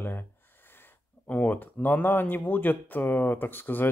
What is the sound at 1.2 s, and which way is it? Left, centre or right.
Speech, left.